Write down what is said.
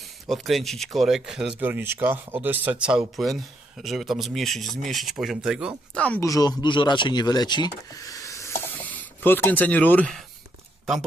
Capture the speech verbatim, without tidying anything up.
Odkręcić korek ze zbiorniczka, odessać cały płyn, żeby tam zmniejszyć, zmniejszyć poziom tego. Tam dużo, dużo raczej nie wyleci. Po odkręceniu rur, tam.